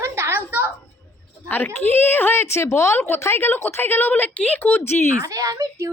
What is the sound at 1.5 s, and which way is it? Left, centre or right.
A woman's voice, left.